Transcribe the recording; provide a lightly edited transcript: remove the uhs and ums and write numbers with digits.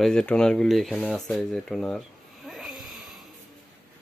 এই যে টোনারগুলি এখানে আছে, এই যে টোনার।